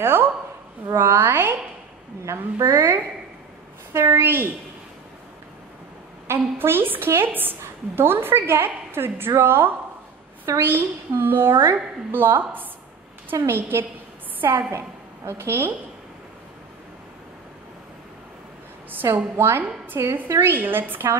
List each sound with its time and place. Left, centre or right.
0.0 s a woman's voice: right
0.8 s a woman's voice: right
6.2 s a woman's voice: right
14.7 s a woman's voice: right
19.1 s a woman's voice: right